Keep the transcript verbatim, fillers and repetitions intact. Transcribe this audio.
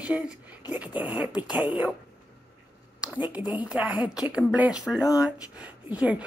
Look at that happy tail. Look at that. He said, I had chicken breast for lunch. He said,